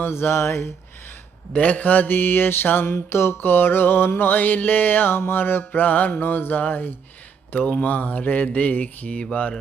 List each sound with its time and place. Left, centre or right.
0.0 s speech: left
1.5 s mantra: left
9.0 s speech: left